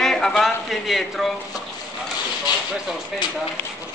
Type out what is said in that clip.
Avanti e indietro. Questa l'ho spenta?